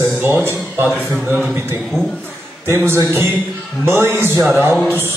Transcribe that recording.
Sacerdote, Padre Fernando Bittencourt. Temos aqui mães de arautos.